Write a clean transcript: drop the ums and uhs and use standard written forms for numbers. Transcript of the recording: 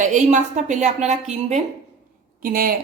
এই মাছটা পেলে আপনারা কিনবেন, কিনে।